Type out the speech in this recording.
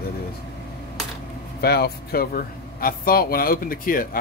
That is. Valve cover. I thought when I opened the kit,